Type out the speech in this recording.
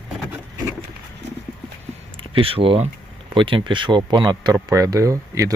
Пішло, потім пішло понад торпедою і.